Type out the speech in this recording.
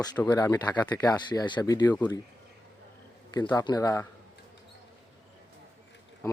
কষ্ট করে আমি ঢাকা থেকে আসি, আইসা ভিডিও করি, কিন্তু আপনারা।